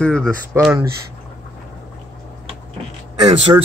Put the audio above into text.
The sponge inserts.